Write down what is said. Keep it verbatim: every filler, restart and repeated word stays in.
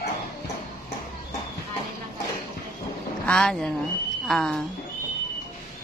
Ah, dyan na. Ah.